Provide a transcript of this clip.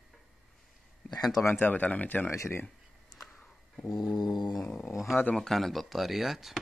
الحين طبعا ثابت على 220. وهذا مكان البطاريات.